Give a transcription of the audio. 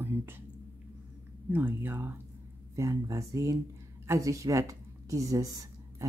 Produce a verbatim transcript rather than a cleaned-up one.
Und naja, werden wir sehen. Also ich werde dieses